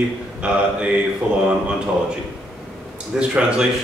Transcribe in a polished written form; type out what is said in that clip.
A full-on ontology. This translation